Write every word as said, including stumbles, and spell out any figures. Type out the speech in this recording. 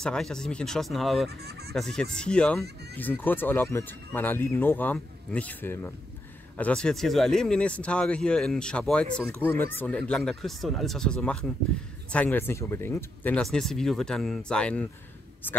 Erreicht, dass ich mich entschlossen habe, dass ich jetzt hier diesen Kurzurlaub mit meiner lieben Nora nicht filme. Also was wir jetzt hier so erleben die nächsten Tage hier in Scharbeutz und Grömitz und entlang der Küste und alles, was wir so machen, zeigen wir jetzt nicht unbedingt. Denn das nächste Video wird dann sein